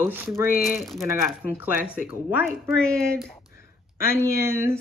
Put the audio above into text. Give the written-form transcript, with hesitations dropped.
Brioche bread. Then I got some classic white bread, onions.